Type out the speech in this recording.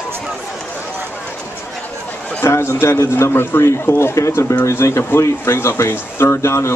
Pass intended to number 3, Cole Canterbury, is incomplete. Brings up a third down and